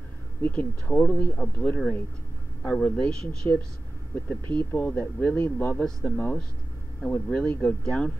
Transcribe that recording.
We can totally obliterate our relationships with the people that really love us the most and would really go down.